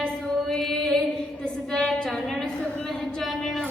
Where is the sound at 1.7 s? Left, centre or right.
Centre.